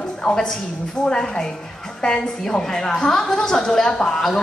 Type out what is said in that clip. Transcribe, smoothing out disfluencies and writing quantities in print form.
我嘅前夫咧係 Ben 子雄。係啦。嚇！佢通常做你阿爸㗎。